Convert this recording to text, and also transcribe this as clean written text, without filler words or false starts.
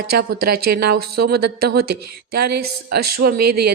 पुत्राचे नाव सोमदत्त होते. त्याने अश्वमेध.